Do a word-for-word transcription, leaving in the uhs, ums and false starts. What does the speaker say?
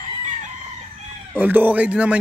Although okay din naman.